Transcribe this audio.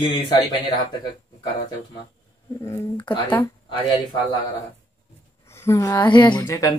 नीली साड़ी पहने रहा तक करवा चौथ में। कितना? आरी आरी फाल लगा रहा। अरे, अरे। मुझे।